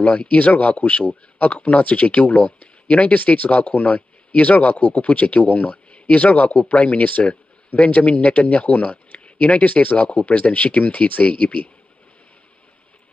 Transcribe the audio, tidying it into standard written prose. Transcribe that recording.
Lo Israel ghakhu shou aküküpüna tsüchekeu lo United States ghakhu no Israel ghakhu kuphu chekeu ghenguno Israel ghakhu Prime Minister Benjamin Netanyahu no United States ghakhu President shikimthi tsü ipi.